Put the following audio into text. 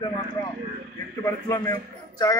మాత్రం ఎట్టి పరిస్థితుల్లో మేము.